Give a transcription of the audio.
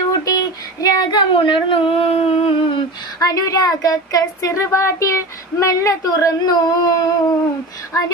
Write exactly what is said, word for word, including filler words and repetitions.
ചൂട്ടി രാഗമുണർന്നു, അനുരാഗ കസിർവാതിൽ മെല്ലെ തുറന്നു. അനു.